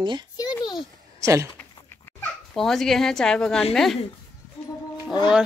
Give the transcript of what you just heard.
चलो पहुंच गए हैं चाय बागान में। और।